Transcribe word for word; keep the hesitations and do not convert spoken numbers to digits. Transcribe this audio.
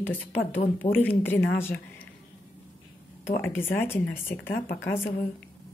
То есть в поддон, по уровень дренажа, то обязательно всегда показываю.